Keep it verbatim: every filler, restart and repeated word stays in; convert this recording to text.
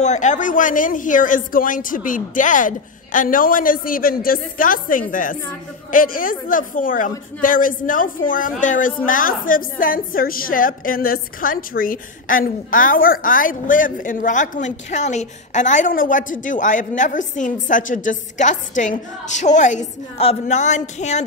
Everyone in here is going to be dead, and no one is even discussing this. It is the forum. There is no forum. There is massive censorship in this country, and our I live in Rockland County, and I don't know what to do. I have never seen such a disgusting choice of non-candidates.